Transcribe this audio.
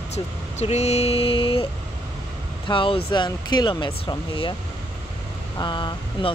to 3,000 kilometers from here. No,